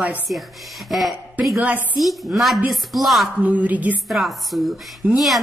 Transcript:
Всех пригласить на бесплатную регистрацию, не.